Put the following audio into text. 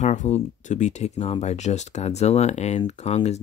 Powerful to be taken on by just Godzilla, and Kong is